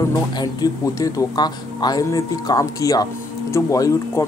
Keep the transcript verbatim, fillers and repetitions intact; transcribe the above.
No entry पुते धोखा आई में भी काम किया, जो बॉलीवुड को।